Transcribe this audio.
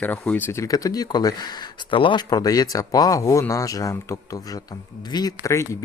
Рахується тільки тоді, коли стелаж продається погонажем, тобто вже там 2, 3 і